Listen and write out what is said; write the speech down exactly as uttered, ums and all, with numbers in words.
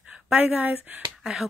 Bye, you guys. I hope.